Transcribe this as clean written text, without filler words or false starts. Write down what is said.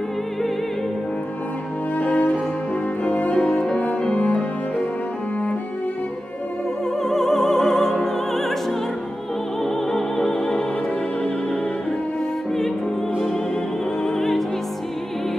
Écoute ici.